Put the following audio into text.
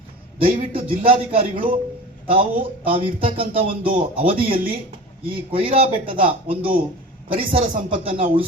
ದಯವಿಟ್ಟು ಜಿಲ್ಲಾಧಿಕಾರಿಗಳು ತಾವಿರ್ತಕ್ಕಂಥ ಒಂದು ಅವಧಿಯಲ್ಲಿ ಈ ಕೊಯಿರಾ ಬೆಟ್ಟದ ಒಂದು ಪರಿಸರ ಸಂಪತ್ತನ್ನು ಉಳಿಸ್.